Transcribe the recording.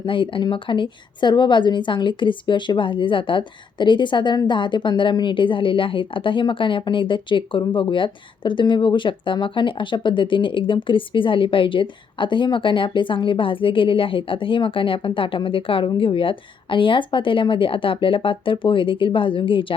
नाहीत आणि मखाने सर्व बाजूनी चांगले क्रिस्पी असे भाजले जातात. तर इथे साधारण 10 ते 15 मिनिटे झालेले आहेत. आता हे मखाने आपण एकदा चेक करून बघूयात. तर तुम्ही बघू शकता मखाने अशा पद्धतीने एकदम क्रिस्पी झाली पाहिजेत. आता हे मखाने आपले चांगले भाजले गेलेले आहेत. आता हे मखाने आपण ताटामध्ये काढून घेऊयात आणि याच पातेल्यामध्ये आता आपल्याला पातळ पोहे देखील भाजून घ्यायचे.